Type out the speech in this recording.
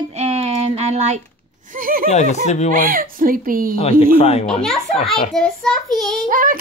And I like Yeah, the sleepy one. Sleepy. I like the crying one. And also I do Sophie.